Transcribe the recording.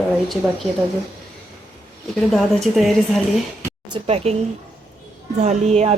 तळायची बाकी आहेत अजून. इकडे दादाची तयारी झाली आहे, पॅकिंग झाली आहे.